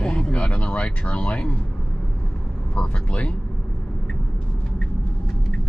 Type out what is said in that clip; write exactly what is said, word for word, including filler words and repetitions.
Got in the right turn lane perfectly.